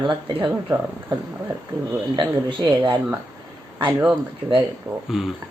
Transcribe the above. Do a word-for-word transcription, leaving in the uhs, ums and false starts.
വെള്ളത്തിലോട്ട് ഇറങ്ങുന്നവർക്ക് എല്ലാം കൃഷി ചെയ്താലും അനുഭവം വെച്ച് കിട്ടുമോ? ഉം.